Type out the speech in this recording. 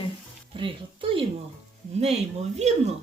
Приготуємо неймовірно.